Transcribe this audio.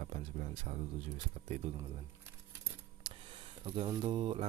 8917 seperti itu teman-teman. Oke, untuk